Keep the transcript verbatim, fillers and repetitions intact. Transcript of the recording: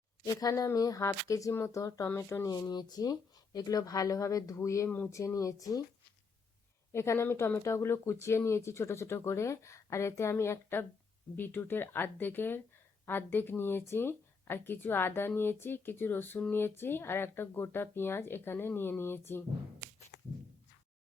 এখানে আমি half KG মতো টমেটো নিয়ে নিয়েছি। এগুলো ভালোভাবে ধুয়ে মুছে নিয়েছি। এখানে আমি টমেটোগুলো কুচিয়ে নিয়েছি ছোট ছোট করে। আর এতে আমি একটা বিটরুটের আর্ধেকের আর্ধেক নিয়েছি, আর কিছু আদা নিয়েছি, কিছু রসুন নিয়েছি, আর একটা গোটা পেঁয়াজ এখানে নিয়ে নিয়েছি।